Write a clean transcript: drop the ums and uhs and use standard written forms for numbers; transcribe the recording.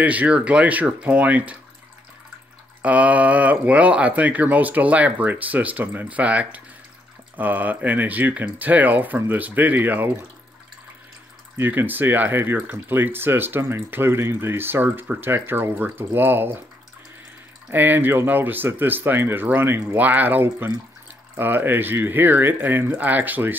Is your GlacierPoint, well, I think your most elaborate system, in fact. And as you can tell from this video, you can see I have your complete system, including the surge protector over at the wall. And you'll notice that this thing is running wide open as you hear it, and I actually